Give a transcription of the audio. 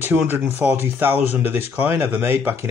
240,000 of this coin ever made back in